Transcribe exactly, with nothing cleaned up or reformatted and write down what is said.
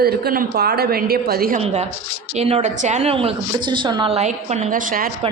இதற்கு நம்ம பாட வேண்டிய பதிகங்க. என்னோடய சேனல் உங்களுக்கு பிடிச்சுன்னு சொன்னால் லைக் பண்ணுங்கள், ஷேர் பண்ணுங்கள்.